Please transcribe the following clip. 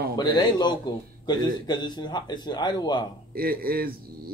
But it ain't local because it's in Idlewild. It is.